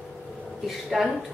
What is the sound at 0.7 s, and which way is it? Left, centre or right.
Speech, centre.